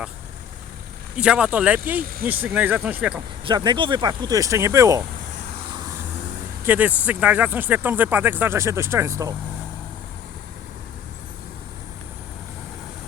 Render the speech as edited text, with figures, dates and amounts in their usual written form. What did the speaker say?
I działa to lepiej niż sygnalizacją świetlną. Żadnego wypadku tu jeszcze nie było. Kiedy z sygnalizacją świetlną wypadek zdarza się dość często.